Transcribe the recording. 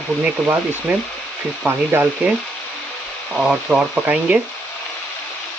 भूनने के बाद इसमें फिर पानी डाल के और थोड़ा और पकाएंगे।